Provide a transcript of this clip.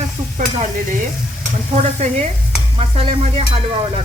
सुक्कं झालेलं आहे, पण थोडंसं हे मसाल्यामध्ये हलवावं लागतं.